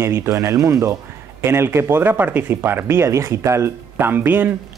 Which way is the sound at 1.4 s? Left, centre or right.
Right.